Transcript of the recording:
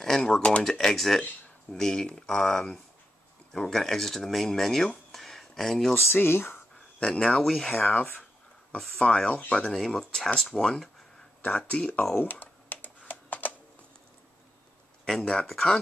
And we're going to exit the we're going to exit to the main menu, and you'll see that now we have a file by the name of test1.do, and that the